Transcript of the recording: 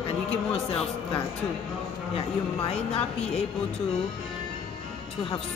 And you get more sales that too. Yeah, you might not be able to have.